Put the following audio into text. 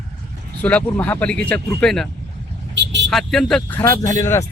सोलापूर महापालिकेच्या कृपेनं हा अत्यंत खराब झालेला रस्ता.